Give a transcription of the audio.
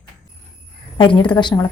അരിഞ്ഞെടുത്ത കഷ്ണങ്ങളൊക്കെ.